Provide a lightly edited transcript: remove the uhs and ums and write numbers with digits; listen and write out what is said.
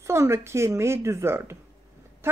Sonraki ilmeği düz ördüm.